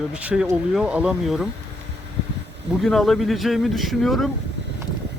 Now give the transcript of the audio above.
Bir şey oluyor, alamıyorum. Bugün alabileceğimi düşünüyorum.